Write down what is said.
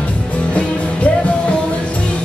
Sweet devil, the sweet.